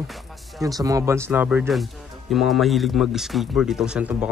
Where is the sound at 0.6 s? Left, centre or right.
Centre.